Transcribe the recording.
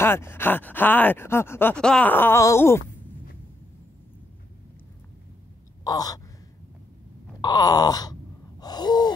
Her, her, her. Ah, ah. Ah.